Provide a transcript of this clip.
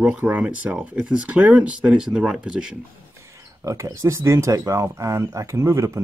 Rocker arm itself. If there's clearance, then it's in the right position. Okay, so this is the intake valve, and I can move it up and